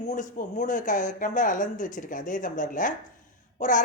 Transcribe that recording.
3 spoon 3 tumbler அளந்து வச்சுருக்கேன். அதே டம்ளரில் ஒரு